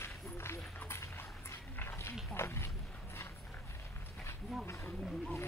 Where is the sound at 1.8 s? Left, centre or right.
Left.